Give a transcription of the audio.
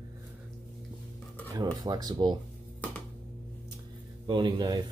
Kind of a flexible boning knife.